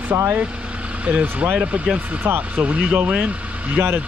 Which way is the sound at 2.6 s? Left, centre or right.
Right.